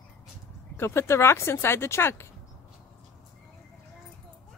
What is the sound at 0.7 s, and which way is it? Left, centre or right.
Speech, left.